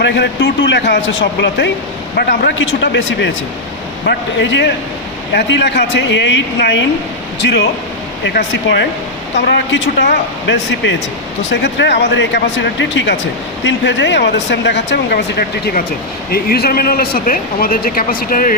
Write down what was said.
আমরা এখানে 22 লেখা আছে সবগুলোতেই, বাট আমরা কিছুটা বেশি পেয়েছি। বাট এই যে এতই লেখা আছে 890 81 পয়েন্ট, তো আমরা কিছুটা বেশি পেয়েছি। তো সেক্ষেত্রে আমাদের এই ক্যাপাসিটারটি ঠিক আছে, তিন ফেজেই আমাদের সেম দেখাচ্ছে এবং ক্যাপাসিটারটি ঠিক আছে। এই ইউজার ম্যানুয়ালের সাথে আমাদের যে ক্যাপাসিটারের